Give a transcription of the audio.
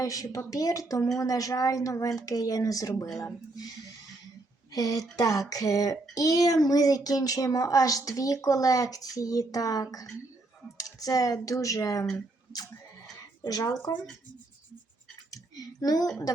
Папір, тому, на жаль, новинки я не зробила. Так, і ми закінчуємо аж дві колекції. Так, це дуже жалко. Ну,